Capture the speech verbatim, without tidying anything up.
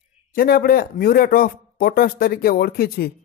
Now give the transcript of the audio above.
જેને આપણે muriate of potash તરીકે ઓળખી છીએ.